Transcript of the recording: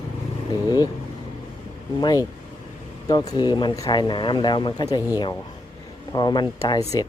หรือ ไม่ ก็คือมันคายน้ำแล้วมันก็จะเหี่ยว พอมันตายเสร็จ